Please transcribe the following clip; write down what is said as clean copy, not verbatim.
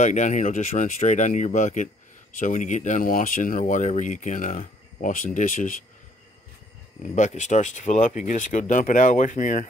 Back down here, it'll just run straight under your bucket. So when you get done washing or whatever, you can wash some dishes. And the bucket starts to fill up, you can just go dump it out away from your